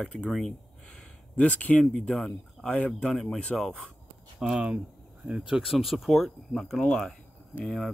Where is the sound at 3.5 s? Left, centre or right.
Centre.